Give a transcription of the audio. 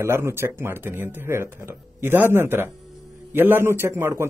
ಎಲ್ಲಾರನ್ನೂ check ಮಾಡ್ತೀನಿ ಅಂತ ಹೇಳ್ತಾರೆ. ಇದಾದ ನಂತರ ಎಲ್ಲಾರನ್ನೂ ಚೆಕ್ ಮಾಡ್ಕೊಂತ.